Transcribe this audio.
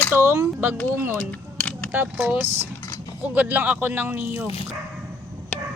Itong bagungon. Tapos, kugod lang ako ng niyog.